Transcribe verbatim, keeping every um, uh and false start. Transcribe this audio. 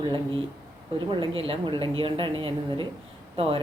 മുള്ളങ്കി, ഒരു മുള്ളങ്കിയല്ല, മുള്ളങ്കി കൊണ്ടാണ് ഞാനിന്നൊരു തോരൻ.